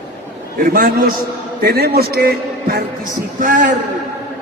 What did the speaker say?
Hermanos, tenemos que participar.